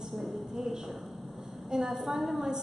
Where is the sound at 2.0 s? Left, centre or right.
Centre.